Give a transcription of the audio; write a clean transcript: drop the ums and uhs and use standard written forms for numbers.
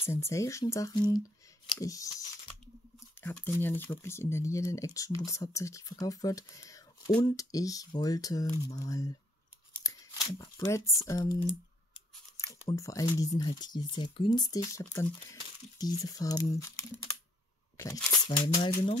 Sensation Sachen. Ich habe den ja nicht wirklich in der Nähe, den Action, wo das hauptsächlich verkauft wird. Und ich wollte mal ein paar Brads und vor allem die sind halt hier sehr günstig. Ich habe dann diese Farben gleich zweimal genommen.